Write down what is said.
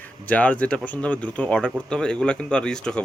যার যেটা পছন্দ হবে দ্রুত অর্ডার করতে হবে, এগুলো কিন্তু আর রিস্টক হবে।